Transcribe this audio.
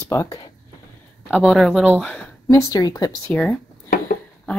About our little mystery clips here.